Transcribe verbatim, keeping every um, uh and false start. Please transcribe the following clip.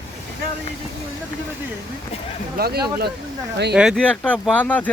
এই দিয়ে একটা বাঁধ আছে।